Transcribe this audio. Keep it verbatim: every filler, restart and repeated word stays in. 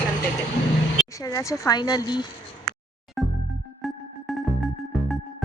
এখান থেকে। এসে গেছে ফাইনালি।